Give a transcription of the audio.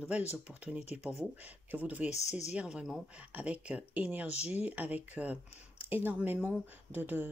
Nouvelles opportunités pour vous que vous devriez saisir vraiment avec énergie, avec énormément de